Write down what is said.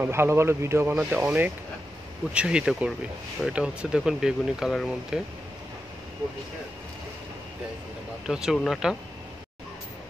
ভালো ভালো ভিডিও বানাতে অনেক উৎসাহিত করবে। তো এটা হচ্ছে দেখুন বেগুনি কালারের মধ্যে, এটা হচ্ছে ওড়নাটা।